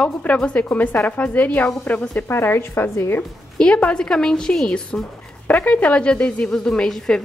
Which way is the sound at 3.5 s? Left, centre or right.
Centre.